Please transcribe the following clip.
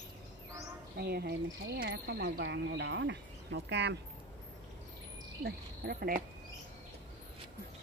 Đây thì mình thấy nó có màu vàng, màu đỏ nè, màu cam. Đây, rất là đẹp.